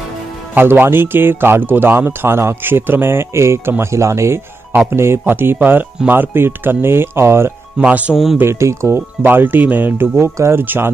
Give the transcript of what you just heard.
हल्द्वानी के काठगोदाम थाना क्षेत्र में एक महिला ने अपने पति पर मारपीट करने और मासूम बेटी को बाल्टी में डुबोकर जान।